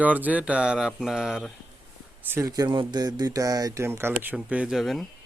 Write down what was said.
Georgette আর আপনার সিল্কের মধ্যে দুইটা আইটেম কালেকশন পেয়ে যাবেন।